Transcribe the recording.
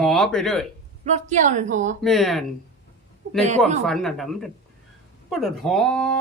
อไปเลย รถเกี่ยวนั่นหอ แม่นในความฝันนั่นน่ะมันบ่ได้หอ